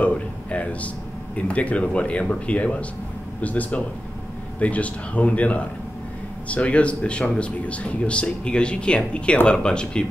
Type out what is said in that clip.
As indicative of what Ambler, PA was this building. They just honed in on it. So he goes, Sean goes, he goes, see, he goes, you can't let a bunch of people